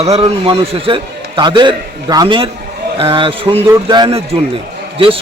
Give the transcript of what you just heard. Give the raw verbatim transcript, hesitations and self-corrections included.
সাধারণ মানুষ এসে তাদের গ্রামের আহ, সৌন্দর্যায়নের জন্যে যে।